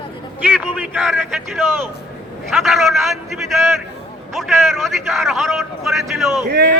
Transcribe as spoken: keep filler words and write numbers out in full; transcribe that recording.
কি ভূমিকা রেখেছিল? সাধারণ আইনজীবীদের ভোটের অধিকার হরণ করেছিল।